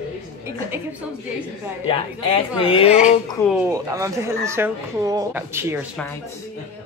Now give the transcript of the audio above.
Ik heb zelfs deze bij. Ja, echt heel cool. Annabelle is zo cool. Nou, cheers, meid.